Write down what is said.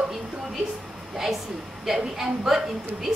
Into this the IC that we embed into this.